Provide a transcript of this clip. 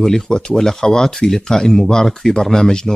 الإخوة والأخوات في لقاء مبارك في برنامج نور.